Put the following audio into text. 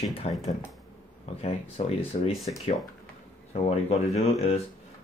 Tighten. Okay, so it is already secure. So what you got to do is